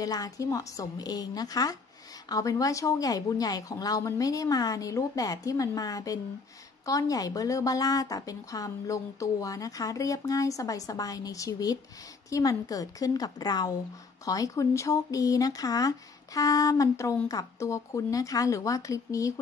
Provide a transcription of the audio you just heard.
ลาที่เหมาะสมเองนะคะ เอาเป็นว่าโชคใหญ่บุญใหญ่ของเรามันไม่ได้มาในรูปแบบที่มันมาเป็นก้อนใหญ่เบ้อเร่อบ้าล่าแต่เป็นความลงตัวนะคะ เรียบง่ายสบายๆในชีวิตที่มันเกิดขึ้นกับเรา ขอให้คุณโชคดีนะคะ ถ้ามันตรงกับตัวคุณนะคะ หรือว่าคลิปนี้คุณ